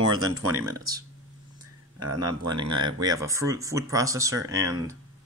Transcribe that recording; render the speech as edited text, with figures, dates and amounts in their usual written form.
More than 20 minutes. Not blending. We have a food processor and